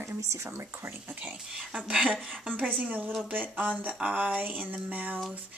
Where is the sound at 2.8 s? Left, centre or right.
Right.